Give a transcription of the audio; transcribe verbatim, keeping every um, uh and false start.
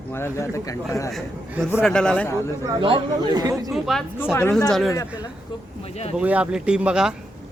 मला लय आता कंटाळा आलाय. भरपूर कंटाळा आलाय. खूप खूप आज खूप आनंद सकाळपासून चालू आहे. आपल्याला खूप मजा. बघूया आपली टीम बघा.